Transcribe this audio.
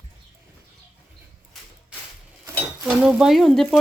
Ano ba yun?